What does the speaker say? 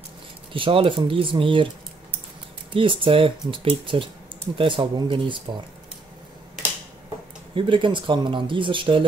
Die Schale von diesem hier, die ist zäh und bitter und deshalb ungenießbar. Übrigens kann man an dieser Stelle